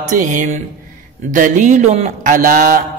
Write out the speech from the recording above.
دلیل على۔